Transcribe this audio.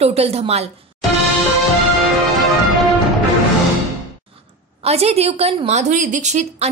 Total Dhamaal. Ajay Devgan, Madhuri Dixit.